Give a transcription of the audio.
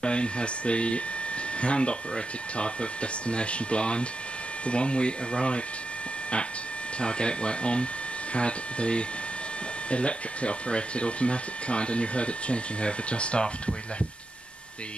Train has the hand-operated type of destination blind. The one we arrived at Tower Gateway on had the electrically operated automatic kind, and you heard it changing over just after we left the